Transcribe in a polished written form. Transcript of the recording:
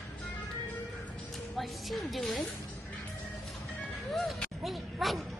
What is he doing? Run.